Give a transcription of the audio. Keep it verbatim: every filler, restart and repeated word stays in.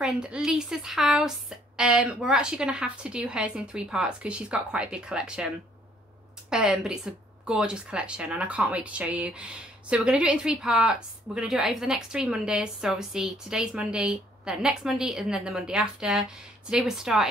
Friend Lisa's house. Um, we're actually going to have to do hers in three parts because she's got quite a big collection. Um, but it's a gorgeous collection and I can't wait to show you. So we're going to do it in three parts. We're going to do it over the next three Mondays. So obviously today's Monday, then next Monday, and then the Monday after. Today we're starting.